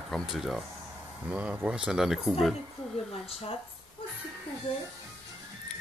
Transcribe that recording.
Kommt sie da. Na, wo hast du denn deine Kugel? Deine Kugel, mein Schatz. Wo ist die Kugel?